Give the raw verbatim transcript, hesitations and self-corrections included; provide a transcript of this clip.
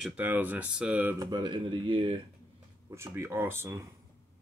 A thousand subs by the end of the year, which would be awesome.